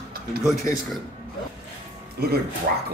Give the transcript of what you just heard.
It really tastes good. It looks like broccoli.